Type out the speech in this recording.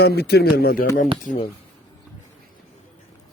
Hemen bitirmeyelim hadi, hemen bitirmeyelim.